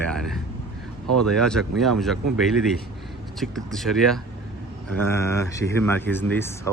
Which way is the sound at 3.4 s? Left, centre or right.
Centre.